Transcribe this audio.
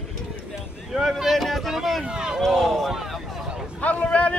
You're over there now, gentlemen. Oh. Huddle around.